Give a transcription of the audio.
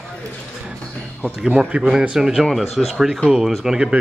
Hope to get more people in here soon to join us. It's pretty cool, and it's going to get bigger.